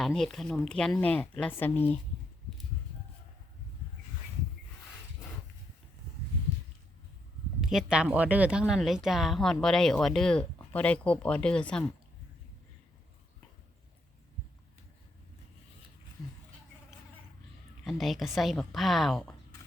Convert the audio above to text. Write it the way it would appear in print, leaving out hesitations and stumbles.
านเฮ็ดขนมเทียนแม่รัศมี เฮ็ดตามออเดอร์ทั้งนั้นเลยจ้าฮอดบ่ได้ออเดอร์บ่ได้ครบออเดอร์ซ้ำ อันใดก็ใส่บักพร้าว